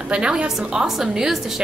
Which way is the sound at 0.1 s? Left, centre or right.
Centre.